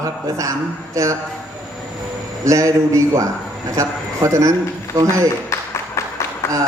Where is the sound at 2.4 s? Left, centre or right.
Right.